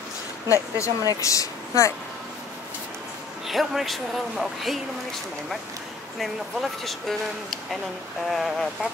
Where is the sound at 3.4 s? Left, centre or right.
Centre.